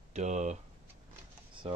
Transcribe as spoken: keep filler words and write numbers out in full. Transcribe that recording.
Duh. So.